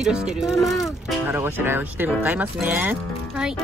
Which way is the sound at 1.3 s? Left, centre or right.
Centre.